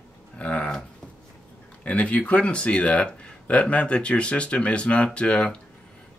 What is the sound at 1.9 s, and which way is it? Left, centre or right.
A man's voice, left.